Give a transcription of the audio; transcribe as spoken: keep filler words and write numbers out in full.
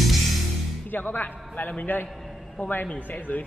Xin chào các bạn, lại là mình đây. Hôm nay mình sẽ giới